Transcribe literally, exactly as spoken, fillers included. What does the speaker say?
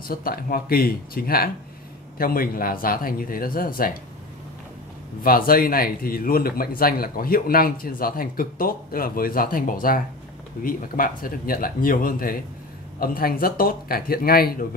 Xuất tại Hoa Kỳ chính hãng. Theo mình là giá thành như thế là rất là rẻ. Và dây này thì luôn được mệnh danh là có hiệu năng trên giá thành cực tốt, tức là với giá thành bỏ ra, quý vị và các bạn sẽ được nhận lại nhiều hơn thế. Âm thanh rất tốt, cải thiện ngay đối với.